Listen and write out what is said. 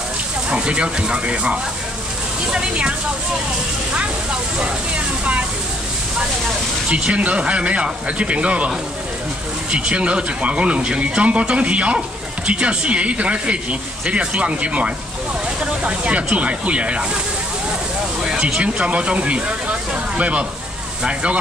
哦，这了钱较济吼。你啥物名？1000多还有没有？来这边个无？1000多一盘讲2200，全部总去哦。一只死的一定爱退钱，这你也煮红金丸，你也煮害几个人？1000全部总去，买无？来，落。